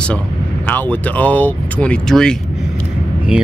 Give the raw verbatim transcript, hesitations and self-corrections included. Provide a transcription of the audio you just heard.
So out with the old twenty-three.